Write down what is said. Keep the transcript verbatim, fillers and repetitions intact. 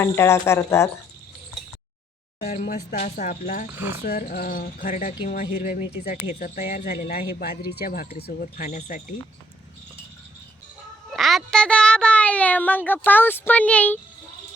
कंटाळा करतात. तर मस्त असा आपला ठोसर खरडा किंवा हिरव्या मिरचीचा ठेचा तयार झालेला आहे बाजरीच्या भाकरीसोबत खाण्यासाठी. आता तर आभाळ आलं, मग पाऊस पण येईल.